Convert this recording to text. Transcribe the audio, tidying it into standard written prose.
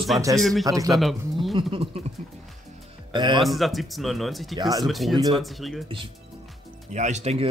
War ein Test, hat geklappt. Also Marci sagt 17,99 die Kiste mit 24 Riegel. Ich denke,